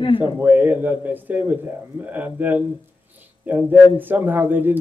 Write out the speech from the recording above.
In some way, and that may stay with them. And then somehow they didn't.